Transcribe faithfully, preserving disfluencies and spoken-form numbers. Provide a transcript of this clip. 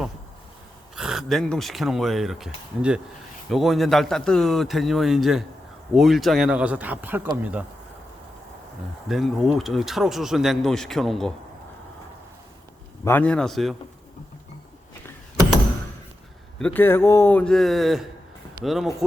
냉동시켜 놓은 거예요, 이렇게. 이제 요거 이제 날 따뜻해지면 이제 오일장에 나가서 다 팔 겁니다. 냉, 오, 찰옥수수 냉동시켜 놓은 거 많이 해놨어요. 이렇게 하고 이제 여러분.